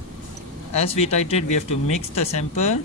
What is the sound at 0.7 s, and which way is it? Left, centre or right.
Speech, centre.